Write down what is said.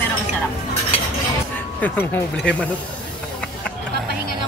Pero masarap. Problema no. Papahinga lang.